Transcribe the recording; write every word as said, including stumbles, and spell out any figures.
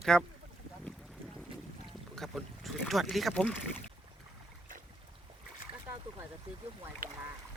ครับ ครับผมสุดยอดอีหลีครับผม ก็เก้าตัวข่อยก็ซื้ออยู่ห่วยกันละ